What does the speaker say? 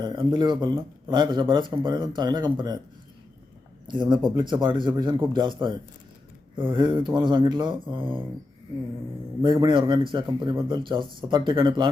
Unbelievable ना? पण आहेत अशा बऱ्याच कंपन्या आहेत आणि चांगल्या कंपन्या आहेत, त्याच्यामध्ये पब्लिकचं पार्टिसिपेशन खूप जास्त आहे. तर हे मी तुम्हाला सांगितलं मेघमणी ऑर्गॅनिक्स या कंपनीबद्दल. 7-8 ठिकाणी प्लांट.